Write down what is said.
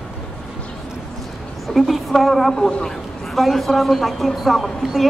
Любить свою работу, свою страну таким самым. И ты.